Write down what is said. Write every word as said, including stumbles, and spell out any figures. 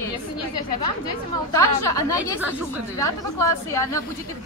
Если не здесь, а там дети молчат. Также она есть из девятого класса, и она будет их.